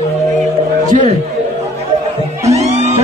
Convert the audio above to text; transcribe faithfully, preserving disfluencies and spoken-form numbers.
Yeah.